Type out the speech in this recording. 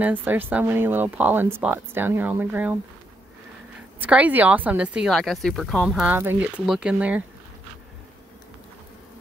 There's so many little pollen spots down here on the ground. It's crazy awesome to see like a super calm hive and get to look in there.